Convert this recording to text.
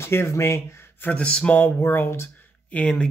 Give me for the small world in the